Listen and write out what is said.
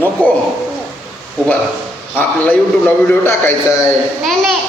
नको, उभा राहा. आपल्याला यूट्यूबला व्हिडिओ टाकायचा आहे. नाही.